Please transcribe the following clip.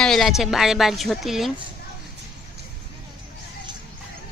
આવેલા છે બારે બાર જ્યોતિર્લિંગ.